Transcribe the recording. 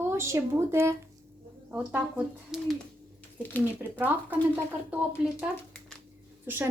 То ще буде отак от з такими приправками до картоплі, так?